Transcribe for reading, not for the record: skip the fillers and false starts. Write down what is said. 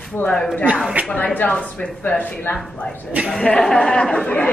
Flowed out when I danced with 30 lamplighters.